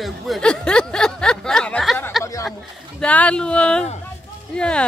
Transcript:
Daalụ. Yeah.